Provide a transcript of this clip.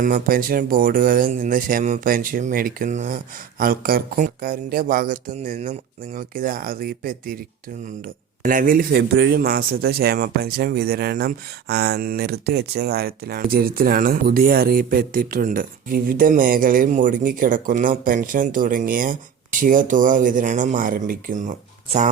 ക്ഷേമ പെൻഷൻ ബോർഡുകളിൽ നിന്ന് ക്ഷേമ പെൻഷൻ മേടിക്കുന്ന ആൾക്കാർക്കും സർക്കാരിന്റെ ഭാഗത്തു നിന്നും നിങ്ങൾക്കിത് അറിയിപ്പ് എത്തിയിരിക്കുന്നുണ്ട്. നിലവിൽ ഫെബ്രുവരി മാസത്തെ ക്ഷേമ പെൻഷൻ വിതരണം നിർത്തിവെച്ച സാഹചര്യത്തിലാണ് പുതിയ അറിയിപ്പ് എത്തിയിട്ടുണ്ട്. വിവിധ മേഖലയിൽ മുടങ്ങിക്കിടക്കുന്ന പെൻഷൻ തുടങ്ങിയ കുടിശ്ശിക തുക വിതരണം ആരംഭിക്കുന്നു.